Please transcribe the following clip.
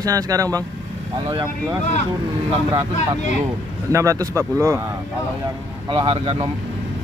Sekarang, Bang? Kalau yang plus itu 640. 640. Nah, kalau harga.